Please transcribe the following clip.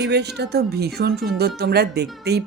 পরিবেশটা তো ভীষণ সুন্দর, তোমরা দেখতেই।